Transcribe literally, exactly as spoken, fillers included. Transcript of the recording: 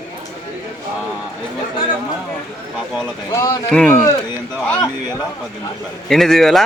ఆ, ఐదు బస్తాలు ఏమో పాప వాళ్ళకి అయింది. ఉమ్. ఇది ఎంత? ఎనిమిది వేల పద్దెనిమిది రూపాయలు. ఎనిమిది వేల.